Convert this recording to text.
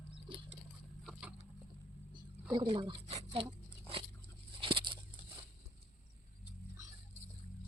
కొంచెం బాగా.